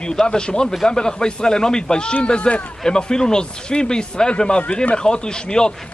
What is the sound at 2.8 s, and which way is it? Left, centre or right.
A man's voice, centre.